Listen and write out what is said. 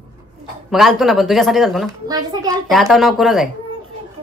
मग आलतो ना, पण तुझ्यासाठी आलतो ना. माझ्यासाठी आलता. त्या आता नाव कोणाचं आहे?